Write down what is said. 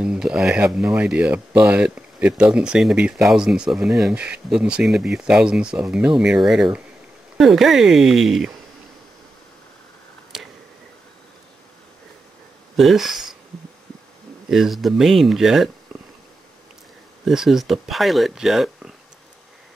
I have no idea, but it doesn't seem to be thousandths of an inch. It doesn't seem to be thousandths of a millimeter either. Okay. This is the main jet. This is the pilot jet.